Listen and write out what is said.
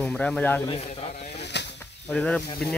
घूम रहा है, मजाक नहीं। और इधर।